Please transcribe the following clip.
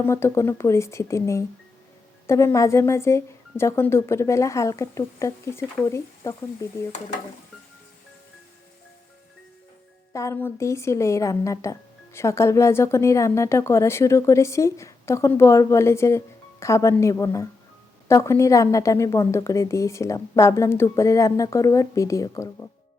মতো কোনো পরিস্থিতি নেই। তবে মাঝে মাঝে যখন দুপুরবেলা হালকা টুকটাক কিছু করি তখন ভিডিও করে রাখি। তার মধ্যেই ছিল এই রান্নাটা। সকালবেলা যখন এই রান্নাটা করা শুরু করেছি তখন বর বলে যে খাবার নেব না, তখনই রান্নাটা আমি বন্ধ করে দিয়েছিলাম। ভাবলাম দুপুরে রান্না করবো আর ভিডিও করব।